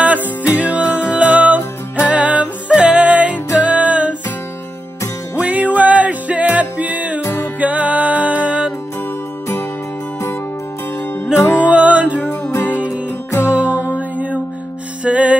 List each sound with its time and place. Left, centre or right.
0.6 s music: centre
5.4 s music: right
7.2 s music: left
7.6 s music: right
11.3 s music: left
11.7 s music: centre
12.5 s music: left
15.0 s music: centre